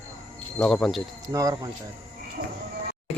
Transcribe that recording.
Nagar panchayat. Nagar panchayat.